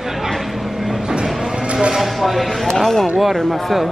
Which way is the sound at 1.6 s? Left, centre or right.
Right.